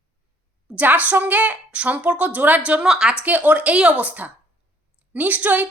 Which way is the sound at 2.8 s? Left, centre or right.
Centre.